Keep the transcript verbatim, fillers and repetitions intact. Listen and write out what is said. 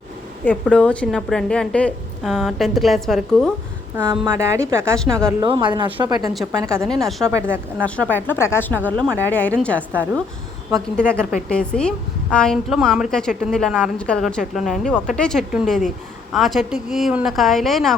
ఎప్పుడో చిన్నప్పుడు అండి, అంటే టెన్త్ క్లాస్ వరకు మా డాడీ ప్రకాష్ నగర్లో, మాది నర్సరావుపేట అని చెప్పాను కదండి, నర్సరావుపేట దగ్గర నర్సరావుపేటలో ప్రకాష్ నగర్లో మా డాడీ ఐరన్ చేస్తారు. ఒక ఇంటి దగ్గర పెట్టేసి, ఆ ఇంట్లో మామిడికాయ చెట్టు ఉంది, ఇలా నారింజ కాయలు కూడా చెట్లు ఉన్నాయండి. ఒకటే చెట్టు ఉండేది. ఆ చెట్టుకి ఉన్న కాయలే నాకు.